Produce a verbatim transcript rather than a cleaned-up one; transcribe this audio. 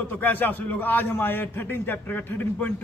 तो कैसे आप सभी लोग, आज हम आए हैं थर्टीन चैप्टर का थर्टीन पॉइंट।